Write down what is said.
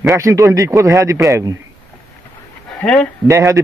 Gasta em torno de quantos reais de prego? É? 10 reais de